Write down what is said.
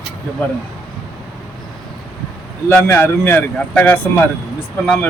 இங்கே பாருங்க, எல்லாமே அருமையாக இருக்குது, அட்டகாசமாக இருக்குது. மிஸ் பண்ணாமல்.